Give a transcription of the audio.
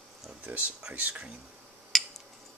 Of this ice cream.